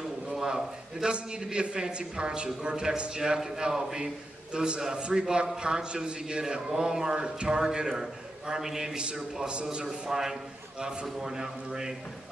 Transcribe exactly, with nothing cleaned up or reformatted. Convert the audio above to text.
Will go out. It doesn't need to be a fancy poncho, Gore-Tex jacket, L L B. Those uh, three buck ponchos you get at Walmart or Target or Army Navy surplus, those are fine uh, for going out in the rain.